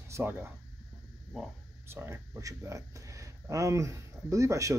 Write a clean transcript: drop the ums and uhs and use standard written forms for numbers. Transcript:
Saga. Well, sorry, butchered that. I believe I showed